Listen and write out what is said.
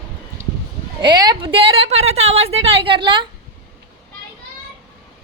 ए दे रे, परत आवाज दे टायगरला.